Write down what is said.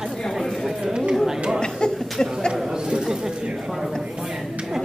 I don't think I.